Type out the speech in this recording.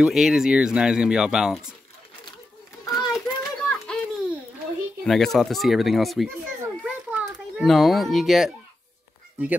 You ate his ears, now he's gonna be off balance. Oh, I barely got any. And I guess I'll have to see everything else we. This is a ripoff. No, you get.